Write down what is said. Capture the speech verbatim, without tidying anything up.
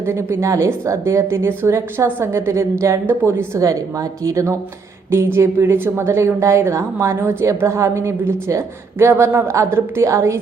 പിന്നാലെ അദ്ദേഹത്തിന്റെ സുരക്ഷാ സംഘത്തിലെ രണ്ട് പോലീസുകാരെ മാറ്റിയിരുന്നു. ഡി ജി പിയുടെ ചുമതലയുണ്ടായിരുന്ന മനോജ് എബ്രഹാമിനെ വിളിച്ച് ഗവർണർ അതൃപ്തി അറിയിച്ചു.